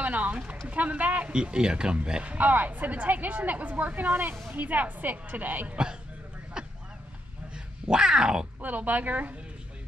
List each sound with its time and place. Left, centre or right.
0.0 s a sound: right
0.7 s speech: right
1.3 s speech: right
2.2 s speech: right
6.6 s a sound: centre
7.5 s speech: centre
8.5 s speech: right